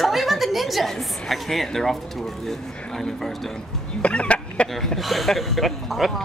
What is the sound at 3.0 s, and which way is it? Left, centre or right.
Speech, centre.